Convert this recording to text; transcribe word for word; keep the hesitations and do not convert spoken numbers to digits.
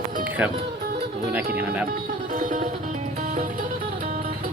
ครับโอ้น่ากินขนาดนั้นครับ